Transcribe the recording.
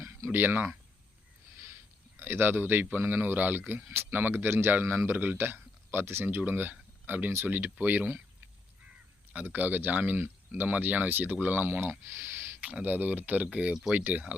முடியலாம் ஏதாவது உதவி பண்ணுங்கன்னு ஒரு ஆளுக்கு நமக்கு தெரிஞ்ச ஆள் நண்பர்கள்ட்ட பார்த்து செஞ்சு விடுங்க அப்படின்னு சொல்லிட்டு போயிடுவோம். அதுக்காக ஜாமீன் இந்த மாதிரியான விஷயத்துக்குள்ளெல்லாம் போனோம். அதாவது ஒருத்தருக்கு போயிட்டு.